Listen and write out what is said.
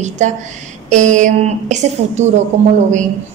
Vista, ese futuro, ¿cómo lo ven?